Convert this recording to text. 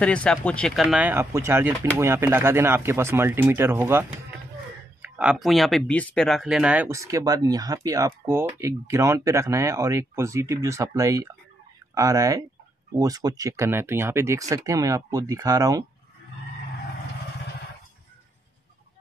तरह से आपको चेक करना है। आपको चार्जर पिन को यहाँ पे लगा देना, आपके पास मल्टीमीटर होगा, आपको यहाँ पे 20 पे रख लेना है। उसके बाद यहाँ पे आपको एक ग्राउंड पे रखना है और एक पॉजिटिव जो सप्लाई आ रहा है वो उसको चेक करना है। तो यहाँ पे देख सकते हैं, मैं आपको दिखा रहा हूँ।